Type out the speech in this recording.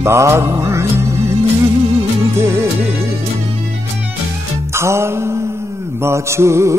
날 울리는데 달마저.